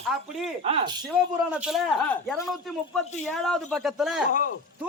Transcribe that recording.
அப்படி சிவபுராணத்துல 237வது பக்கத்துல.